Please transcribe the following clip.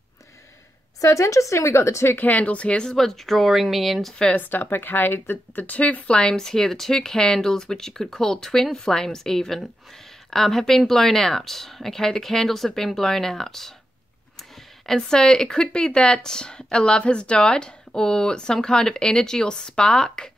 So it's interesting we got the two candles here. This is what's drawing me in first up, okay? The two flames here, the two candles, which you could call twin flames even, have been blown out, okay? The candles have been blown out. And so it could be that a love has died, or some kind of energy or spark.